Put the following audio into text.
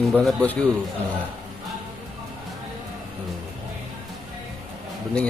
Banget bosku. Nih. Bening.